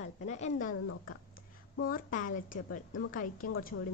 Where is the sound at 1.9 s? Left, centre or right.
Left.